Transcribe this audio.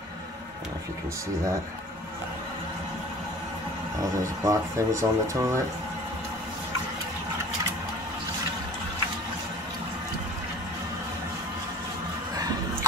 I don't know if you can see that. All those black things on the toilet.